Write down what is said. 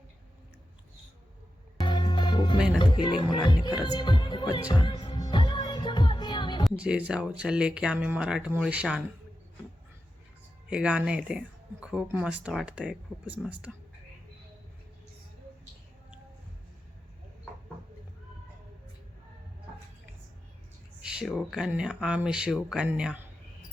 खूप मेहनत केली मुलांनी, खरंच खूपच छान. जिजाऊच्या लेकी आम्ही मराठमोळी शान हे गाणं आहे ते खूप मस्त वाटतंय, खूपच मस्त. शिवकन्या आम्ही शिवकन्या.